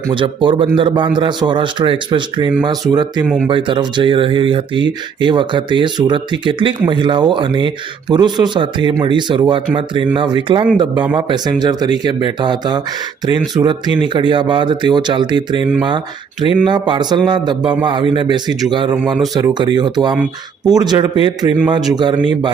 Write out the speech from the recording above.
મુજબ પોરબંદર બાંદ્રા સૌરાષ્ટ્ર એક્સપ્રેસ ટ્રેનમાં સુરતથી મુંબઈ તરફ જઈ રહી હતી. એ વખતે સુરતથી કેટલીક મહિલાઓ અને પુરુષો સાથે મળી શરૂઆતમાં ટ્રેનના વિકલાંગ ડબ્બામાં પેસેન્જર તરીકે બેઠા હતા. ટ્રેન સુરતથી નીકળ્યા બાદ તેઓ ચાલતી ટ્રેનમાં ટ્રેનના પાર્સલના ડબ્બામાં આવીને બેસી જુગાર રમવાનું શરૂ કર્યું હતું. આમ પૂર ઝડપે ટ્રેનમાં જુગારની.